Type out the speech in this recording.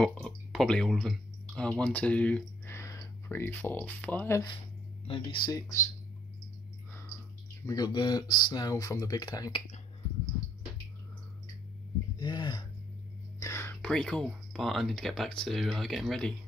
Probably all of them. 1, 2, 3, 4, 5, maybe 6. We got the snail from the big tank. Yeah, pretty cool. But I need to get back to getting ready.